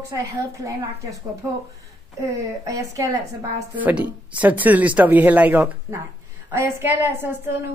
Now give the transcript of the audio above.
Så jeg havde planlagt, at jeg skulle på. Og jeg skal altså bare afsted nu. Fordi så tidligt står vi heller ikke op. Nej. Og jeg skal altså afsted nu.